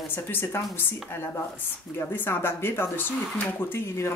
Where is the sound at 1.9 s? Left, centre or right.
Left.